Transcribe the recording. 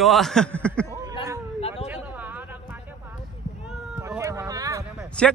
Siếc.